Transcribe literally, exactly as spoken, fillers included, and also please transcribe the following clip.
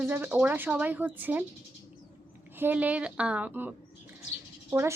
ওরা সবাই হচ্ছে হেলের ওরা।